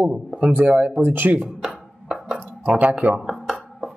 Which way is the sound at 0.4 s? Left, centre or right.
Right.